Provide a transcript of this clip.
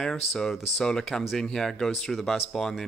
So the solar comes in here, goes through the bus bar, and then